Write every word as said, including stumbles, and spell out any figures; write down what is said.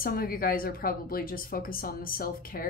Some of you guys are probably just focused on the self-care.